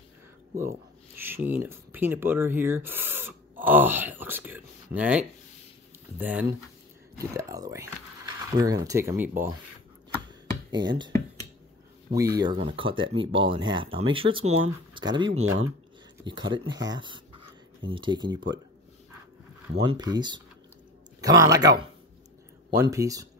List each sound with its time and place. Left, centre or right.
1.2 s speech: centre
10.7 s speech: centre
19.7 s speech: right
22.8 s speech: centre